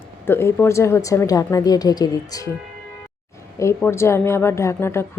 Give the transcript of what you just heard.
তো এই পর্যায়ে হচ্ছে আমি ঢাকনা দিয়ে ঢেকে দিচ্ছি। এই পর্যায়ে আমি আবার ঢাকনাটা